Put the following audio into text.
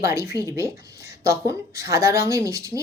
বাড়ি ফিরবে তখন সাদা রঙের মিষ্টি নিয়ে।